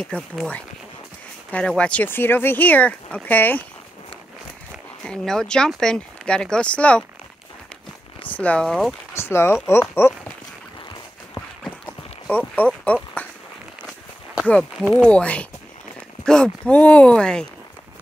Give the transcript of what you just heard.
Good boy. Gotta watch your feet over here, okay? And no jumping. Gotta go slow. Slow, slow. Oh, oh. Oh, oh, oh. Good boy. Good boy.